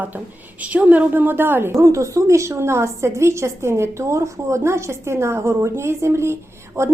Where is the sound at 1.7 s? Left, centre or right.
Right.